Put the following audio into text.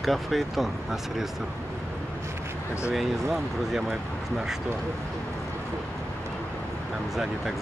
Фаэтон на средствах. Этого я не знал, друзья мои, на что. Там сзади так.